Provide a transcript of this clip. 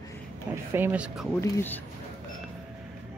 That famous Cody's.